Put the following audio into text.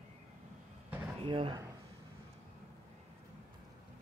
Yeah.